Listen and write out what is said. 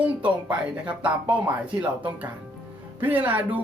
่งตรงไปนะครับตามเป้าหมายที่เราต้องการ พิจารณาดู